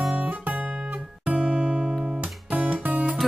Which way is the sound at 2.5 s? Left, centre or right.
Right.